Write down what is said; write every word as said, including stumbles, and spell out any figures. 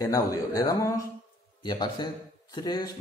En audio le damos y aparecen tres.